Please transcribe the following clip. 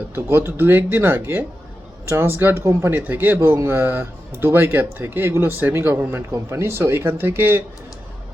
তো গত দু একদিন আগে ট্রান্সগার্ড কোম্পানি থেকে এবং দুবাই ক্যাব থেকে, এগুলো semi government company, so এখান থেকে।